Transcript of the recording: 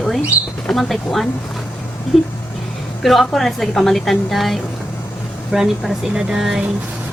Oy, amantay kuan. Pero ako ra sila gipamalitan day. Branded para sa ila day.